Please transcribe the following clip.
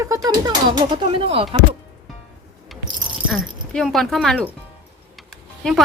ข้าวต้มไม่ต้องออกลูกข้าวต้มไม่ต้องออกครับลูก อ่ะพี่อมปอนเข้ามาลูก พี่อมปอน